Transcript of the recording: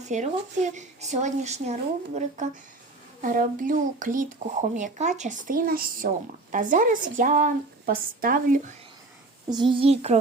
Рофі. Сьогоднішня рубрика "Роблю клітку хом'яка", частина сьома. Та зараз я поставлю її.